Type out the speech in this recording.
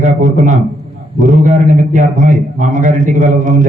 కోరుతున్నాం. గురువు గారి నిమిత్తార్థమై మా అమ్మగారింటికి వెళ్ళడం.